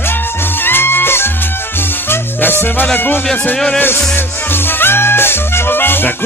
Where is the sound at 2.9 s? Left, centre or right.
Left.